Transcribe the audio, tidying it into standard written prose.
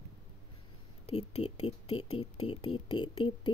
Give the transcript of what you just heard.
Titik titik titik titik titik.